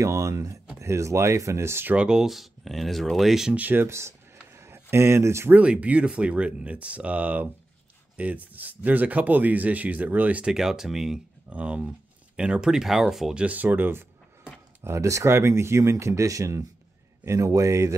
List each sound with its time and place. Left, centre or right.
0.0 s speech: right
2.0 s speech: centre
3.5 s speech: right
4.6 s a sound: right
5.5 s speech: centre
10.5 s speech: centre
11.5 s speech: centre
13.4 s speech: right
14.8 s speech: right